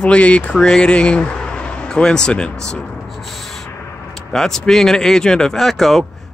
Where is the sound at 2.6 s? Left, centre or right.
Centre.